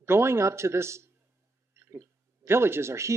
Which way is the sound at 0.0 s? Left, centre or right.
Right.